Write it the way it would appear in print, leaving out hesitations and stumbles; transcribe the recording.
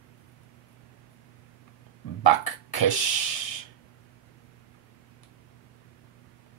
Bakkesh.